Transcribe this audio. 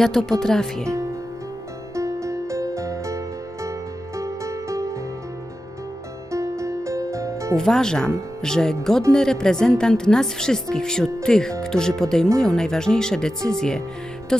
Ja to potrafię. Uważam, że godny reprezentant nas wszystkich wśród tych, którzy podejmują najważniejsze decyzje, to